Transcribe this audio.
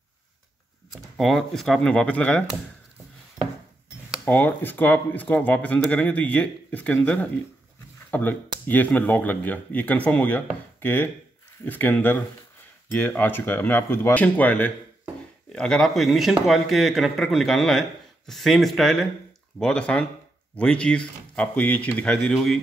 और इसको आपने वापस लगाया और इसको आप इसको वापस अंदर करेंगे तो ये इसके अंदर अब लग, ये इसमें लॉक लग गया, ये कंफर्म हो गया कि इसके अंदर ये आ चुका है। मैं आपको दोबारा इग्निशन कॉइल है, अगर आपको इग्निशन कॉइल के कनेक्टर को निकालना है तो सेम स्टाइल है, बहुत आसान, वही चीज़ आपको ये चीज़ दिखाई दे रही होगी।